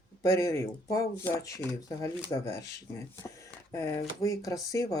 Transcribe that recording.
Перерыв, пауза чи взагалі завершення. Ви красива.